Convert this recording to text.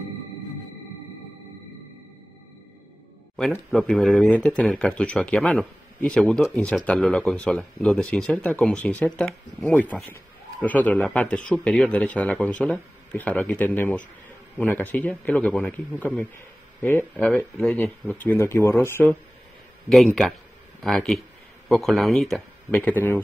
Bueno, lo primero evidente es tener el cartucho aquí a mano. Y segundo, insertarlo en la consola. ¿Dónde se inserta? ¿Cómo se inserta? Muy fácil. Nosotros en la parte superior derecha de la consola, fijaros, aquí tendremos una casilla. ¿Qué es lo que pone aquí? Nunca me... A ver, leñe, lo estoy viendo aquí borroso. Game Card. Aquí. Pues con la uñita, veis que tenemos